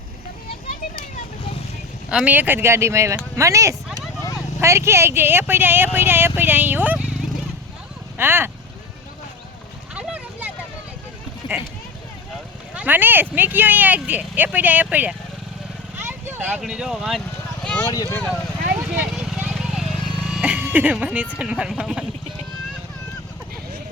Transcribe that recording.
અમે એક જ ગાડીમાં આવ્યા. મનીષ, ફરખી આવી જાય. એ પડ્યા, એ પડ્યા, એ પડ્યા અહીં હો. હા મનીષ, મીકીયો અહીંયા આવી જાય. એ પડ્યા, એ પડ્યા. આગળ જો વાન હોળીએ ભેગા. મનીષ અને મારા મામા.